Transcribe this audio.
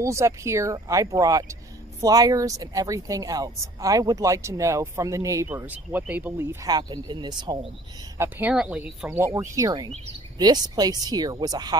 Up here, I brought flyers and everything else. I would like to know from the neighbors what they believe happened in this home. Apparently, from what we're hearing, this place here was a